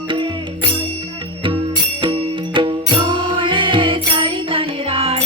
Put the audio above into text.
नोहे सरित निराळे.